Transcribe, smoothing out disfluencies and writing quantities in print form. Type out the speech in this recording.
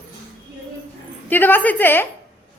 तिथं बसायचंय.